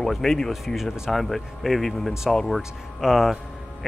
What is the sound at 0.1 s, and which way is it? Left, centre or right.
Speech, centre.